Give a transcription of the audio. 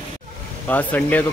आज संडे तो।